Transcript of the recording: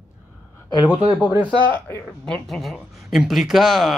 El voto de pobreza implica